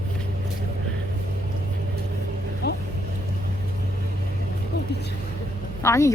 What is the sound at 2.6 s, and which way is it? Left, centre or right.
Vehicle, left.